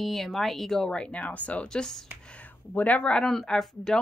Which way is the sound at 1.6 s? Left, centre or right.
Centre.